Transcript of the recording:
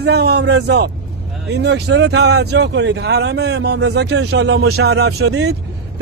امام رضا، این نکته رو توجه کنید. حرم امام رضا که انشالله مشرف شدید.